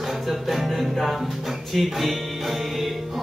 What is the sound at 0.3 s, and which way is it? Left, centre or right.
Music, centre.